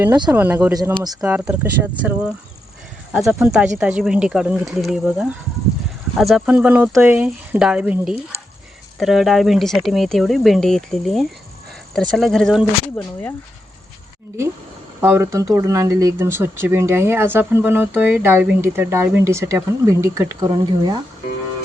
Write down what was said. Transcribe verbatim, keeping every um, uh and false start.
सर्वांना गौरीचा नमस्कार. तर कशात सर्व? आज आपण ताजी ताजी भेंडी काढून घेतलेली आहे बघा. आज आपण बनवतोय डाळ भेंडी. तर डाळ भेंडीसाठी मी इथे एवढी भेंडी घेतलेली आहे. तर चला घरी जाऊन भेंडी बनवूया. भेंडी वावरातून तोडून आणलेली एकदम स्वच्छ भेंडी आहे. आज आपण बनवतोय डाळ भेंडी. तर डाळ भेंडीसाठी आपण भेंडी कट करून घेऊया.